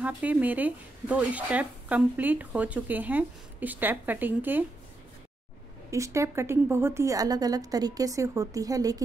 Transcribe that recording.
यहाँ पे मेरे 2 स्टेप कंप्लीट हो चुके हैं स्टेप कटिंग के। स्टेप कटिंग बहुत ही अलग अलग तरीके से होती है, लेकिन।